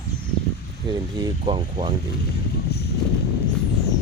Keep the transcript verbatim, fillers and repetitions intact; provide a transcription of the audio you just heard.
พื้นที่กว้างขวางดี